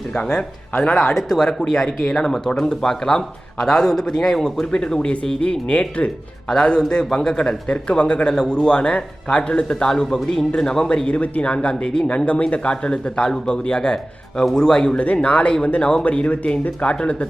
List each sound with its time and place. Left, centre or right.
0.1 s speech: centre
1.1 s speech: centre
4.6 s speech: left
12.1 s speech: left; by 14.9 s centre
14.9 s speech: left